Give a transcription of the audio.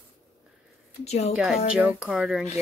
Joe Carter. Joe Carter and